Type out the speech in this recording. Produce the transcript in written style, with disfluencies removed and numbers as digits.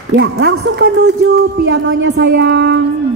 Ya, langsung menuju pianonya sayang.